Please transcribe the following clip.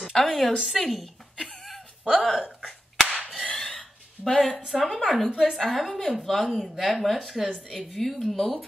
I'm in your city. Fuck. But so I'm in my new place. I haven't been vlogging that much because if you move